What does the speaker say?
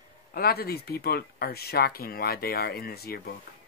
A lot of these people are shocking why they are in this yearbook.